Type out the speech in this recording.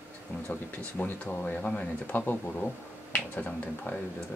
지금은 저기 PC 모니터의 화면에 이제 팝업으로 저장된 파일들을.